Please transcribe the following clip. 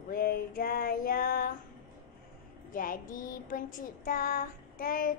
Berjaya jadi pencipta.